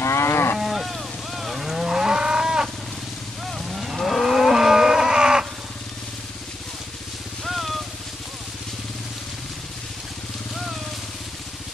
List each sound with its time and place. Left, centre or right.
0.1 s cattle: left
0.6 s moo: centre
3.4 s livestock: centre
7.4 s vehicle: centre